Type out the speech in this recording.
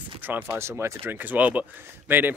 Try and find somewhere to drink as well, but made it in.